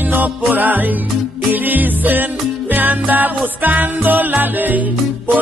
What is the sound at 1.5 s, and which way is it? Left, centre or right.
Music, right.